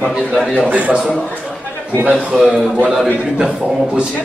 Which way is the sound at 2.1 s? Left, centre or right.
Centre.